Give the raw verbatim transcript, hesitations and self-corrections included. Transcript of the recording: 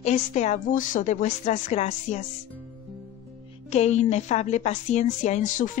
este abuso de vuestras gracias. Qué inefable paciencia en sufrir.